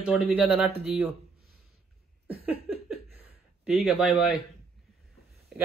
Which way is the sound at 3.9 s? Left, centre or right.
Centre.